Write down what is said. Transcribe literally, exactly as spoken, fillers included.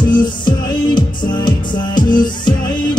To side, side, side, to side.